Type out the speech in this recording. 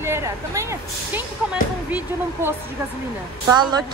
Também, quem que começa um vídeo num posto de gasolina? Falou.